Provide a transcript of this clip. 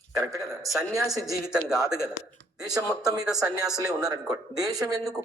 Correct కదా? సన్యాసి జీవితం కాదు కదా. దేశం మొత్తం మీద సన్యాసులే ఉన్నారనుకోండి, దేశం ఎందుకు?